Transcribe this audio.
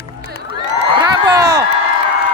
Brawo!